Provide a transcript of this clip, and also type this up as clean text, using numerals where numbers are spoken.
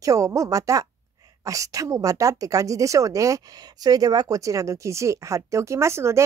今日もまた、明日もまたって感じでしょうね。それではこちらの記事貼っておきますので、